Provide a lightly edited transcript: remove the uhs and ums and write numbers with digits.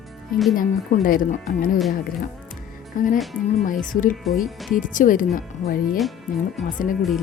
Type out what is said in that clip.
എങ്കിൽ ഞങ്ങൾക്കുണ്ടായിരുന്നു അങ്ങനെ ഒരു ആഗ്രഹം. അങ്ങനെ ഞങ്ങൾ മൈസൂരിൽ പോയി തിരിച്ചു വരുന്ന വഴിയെ ഞങ്ങൾ മസിനഗുഡിയിൽ.